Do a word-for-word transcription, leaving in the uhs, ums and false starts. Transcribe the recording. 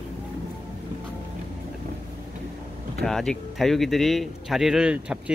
자, 아직 다육이들이 자리를 잡지.